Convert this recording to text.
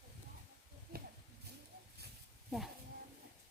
Yeah.